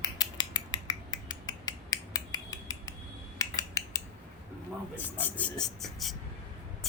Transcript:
Marble, marble.